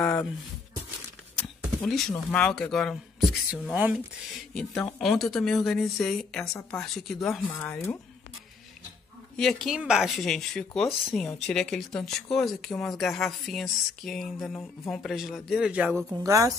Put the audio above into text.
O lixo normal, que agora esqueci o nome. Então, ontem eu também organizei essa parte aqui do armário. E aqui embaixo, gente, ficou assim, ó. Tirei aquele tanto de coisa aqui, umas garrafinhas que ainda não vão pra geladeira de água com gás.